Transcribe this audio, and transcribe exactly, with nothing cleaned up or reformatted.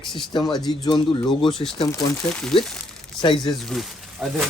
System Ajit ಝೋನ್ದು logo system concept with ಸೈಜಸ್ಗಳು. ಅದೇ.